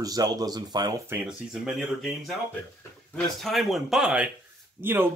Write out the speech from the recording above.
Zeldas and Final Fantasies and many other games out there. And as time went by, you know,